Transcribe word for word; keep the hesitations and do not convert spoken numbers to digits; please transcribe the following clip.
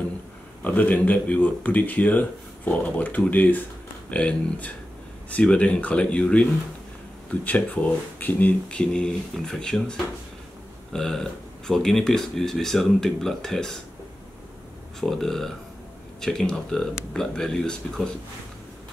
Other than that, we will put it here for about two days and see whether we can collect urine to check for kidney, kidney infections. Uh, for guinea pigs, we, we seldom take blood tests for the checking of the blood values because.